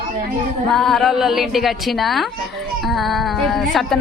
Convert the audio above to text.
మా ఆరోళ్ళ ఇంటికి వచ్చిన. సత్య.